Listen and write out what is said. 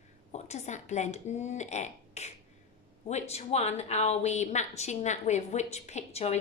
What does that blend? Neck. Which one are we matching that with? Which picture are we